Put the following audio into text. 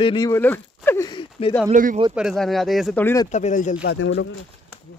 नहीं वो लोग, नहीं तो हम लोग भी बहुत परेशान हो जाते हैं, ऐसे थोड़ी ना इतना पैदल चल पाते हैं वो लोग।